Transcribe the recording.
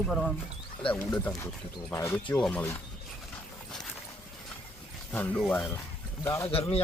કરવાનું? એટલે ઉડે તાન તો વાયરો ચેવો મળી, ઠંડો વાયરો. દાડા ગરમી.